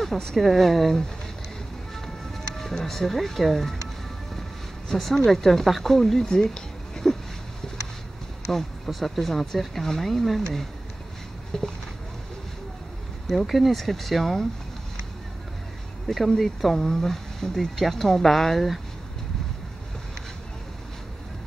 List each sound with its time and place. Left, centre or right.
0.0 s speech: centre
2.5 s speech: centre
6.2 s a sound: centre
8.5 s speech: centre
13.3 s speech: centre
16.3 s speech: centre